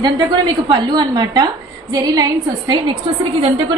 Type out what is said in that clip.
ఇదంతా కూడా మీకు పళ్ళు అన్నమాట, జెరీ లైన్స్ వస్తాయి. నెక్స్ట్ వచ్చరికి ఇదంతా కూడా.